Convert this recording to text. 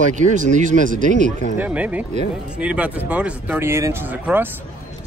Like yours, and they use them as a dinghy, kind of. Yeah, maybe. Yeah. What's neat about this boat is it's 38 inches across.